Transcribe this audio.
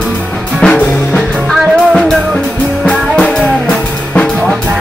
I don't know if you like it or